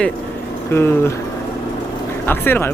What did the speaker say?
그 악셀을.